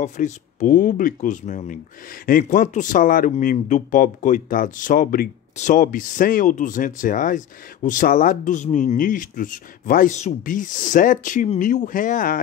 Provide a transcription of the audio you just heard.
Cofres públicos, meu amigo. Enquanto o salário mínimo do pobre coitado sobe 100 ou 200 reais, o salário dos ministros vai subir 7 mil reais.